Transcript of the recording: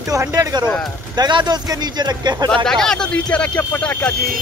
200 करो, दगा दो उसके नीचे रख के पटाखा। दगा दो नीचे रख के पटाखा जी।